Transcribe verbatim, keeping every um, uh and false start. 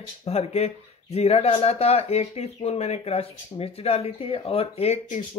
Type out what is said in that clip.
भर के जीरा डाला था, एक टीस्पून मैंने क्रश मिर्च डाली थी और एक टीस्पून।